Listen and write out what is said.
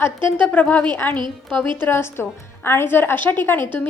अत्यंत प्रभावी आणि पवित्र असतो. आणि जर अशा ठिकाणी तुम्ही